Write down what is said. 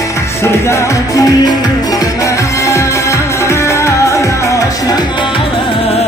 Surga.